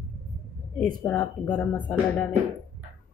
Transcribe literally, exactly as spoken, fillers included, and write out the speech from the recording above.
इस पर आप गरम मसाला डालें।